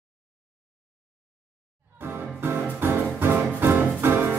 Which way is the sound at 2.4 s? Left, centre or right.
Right.